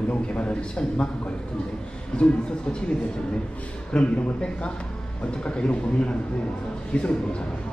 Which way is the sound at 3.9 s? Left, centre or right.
Left.